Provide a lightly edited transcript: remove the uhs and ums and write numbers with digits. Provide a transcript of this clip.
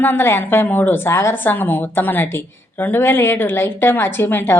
1983 సాగర సంగమం ఉత్తమ నటి. 2007 life time achievement.